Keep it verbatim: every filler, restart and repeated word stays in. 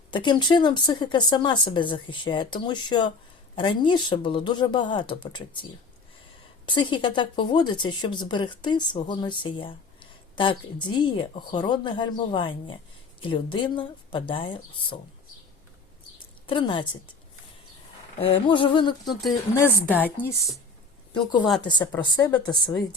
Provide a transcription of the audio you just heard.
Таким чином, психіка сама себе захищає, тому що раніше було дуже багато почуттів. Психіка так поводиться, щоб зберегти свого носія. Так діє охоронне гальмування, і людина впадає у сон. тринадцять. Може виникнути нездатність піклуватися про себе та своїх.